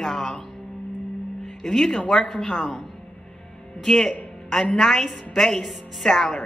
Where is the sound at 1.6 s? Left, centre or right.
Centre.